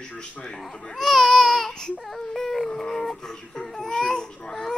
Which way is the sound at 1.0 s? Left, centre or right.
Centre.